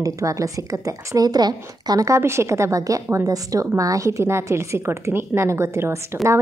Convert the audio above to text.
ಖಂಡಿತವಾಗ್ಲೂ ಸಿಕ್ಕುತ್ತೆ. ಸ್ನೇಹಿತರೆ, ಕನಕಾಭಿಷೇಕದ ಬಗ್ಗೆ ಒಂದಷ್ಟು ಮಾಹಿತಿನ ತಿಳಿಸಿಕೊಡ್ತೀನಿ ನನಗೆ ಗೊತ್ತಿರುವಷ್ಟು. ನಾವು.